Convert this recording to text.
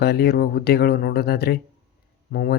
ಖಾಲಿ ಇರುವ ಹುದ್ದೆಗಳು ನೋಡೋದಾದರೆ.